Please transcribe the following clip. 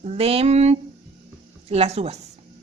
de las uvas.